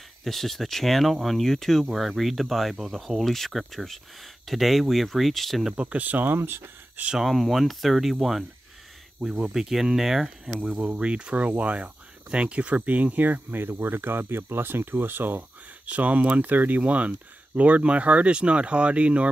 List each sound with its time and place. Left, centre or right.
0.2 s speech: centre
5.7 s speech: centre; by 6.7 s right
7.2 s speech: centre
10.6 s speech: centre